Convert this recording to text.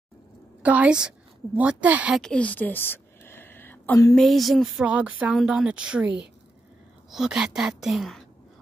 Guys, what the heck is this? Amazing frog found on a tree. Look at that thing.